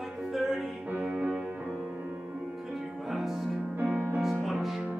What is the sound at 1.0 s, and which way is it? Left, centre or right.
Music, centre.